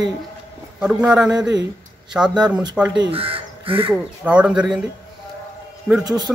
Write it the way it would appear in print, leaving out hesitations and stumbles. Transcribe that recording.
ఫరూక్నగర్ అనేది షాద్నగర్ మున్సిపాలిటీ కిందికి రావడం జరిగింది. మీరు చూస్తున్న.